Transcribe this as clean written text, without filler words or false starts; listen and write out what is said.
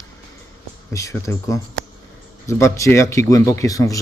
Weź światełko. Zobaczcie, jakie głębokie są.